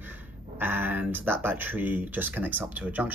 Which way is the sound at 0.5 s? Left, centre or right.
Centre.